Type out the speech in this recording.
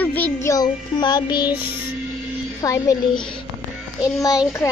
Video, Mabi's family in Minecraft.